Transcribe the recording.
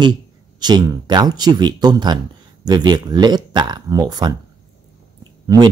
Nghi trình cáo chư vị tôn thần về việc lễ tạ mộ phần. Nguyên.